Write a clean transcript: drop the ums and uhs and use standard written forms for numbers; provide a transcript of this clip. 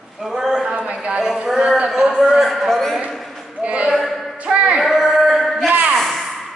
Over. Oh my God, over, is that the best thing ever? Good. Turn. Over. Yes.